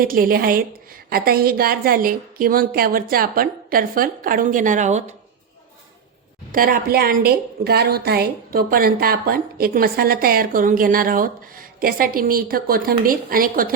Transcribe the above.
घेतलेले आहेत. आता हे गार झाले की मग त्यावरचं आपण टरफल काढून घेणार आहोत. तर आपले अंडे गार होत आहे तोपर्यंत आपण एक मसाला तयार करून घेणार आहोत. त्यासाठी मी इथं कोथिंबीर आणि